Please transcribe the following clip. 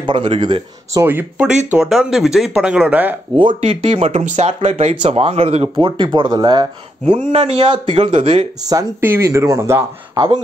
படம் இருக்குது. ஸோ இப்படி தொடர்ந்து விஜய் படங்களோட ஓடிடி மற்றும் சேட்டலைட் ரைட்ஸை வாங்குறதுக்கு போட்டி போடுறதுல முன்னணியாக திகழ்ந்தது சன் டிவி நிறுவனம் தான். அவங்க.